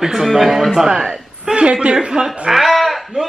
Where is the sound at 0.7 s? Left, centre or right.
Centre.